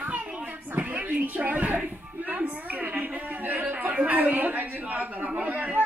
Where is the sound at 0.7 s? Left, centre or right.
Right.